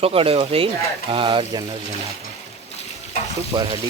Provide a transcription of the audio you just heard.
છોકરો છે ઈ ને? હા, અર્જન અર્જન, હા, સુપર હડી.